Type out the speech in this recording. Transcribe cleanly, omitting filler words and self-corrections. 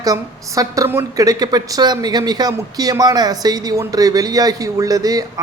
வணக்கம். சற்று முன் கிடைக்கப்பெற்ற மிக மிக முக்கியமான செய்தி ஒன்று வெளியாகி உள்ளது.